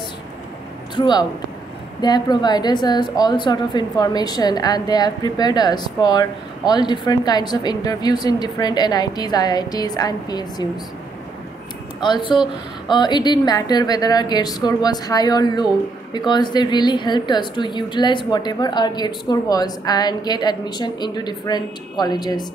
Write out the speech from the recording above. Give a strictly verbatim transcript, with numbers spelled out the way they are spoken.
Throughout. They have provided us all sort of information and they have prepared us for all different kinds of interviews in different N I Ts, I I Ts and P S Us. Also, uh, it didn't matter whether our GATE score was high or low, because they really helped us to utilize whatever our GATE score was and get admission into different colleges.